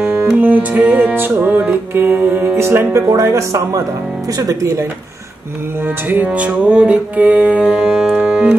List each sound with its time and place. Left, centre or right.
0.0 s music: right
3.1 s speech: right
6.0 s music: centre